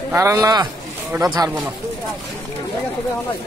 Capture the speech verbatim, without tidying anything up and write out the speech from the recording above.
আরে না, ওটা ছাড়বো না।